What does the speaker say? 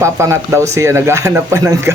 Papangat daw siya, naghahanap pa ng.